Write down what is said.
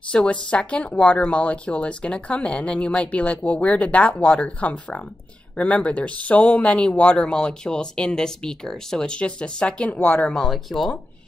So a second water molecule is going to come in, and you might be like, well, where did that water come from? Remember, there's so many water molecules in this beaker, so it's just a second water molecule.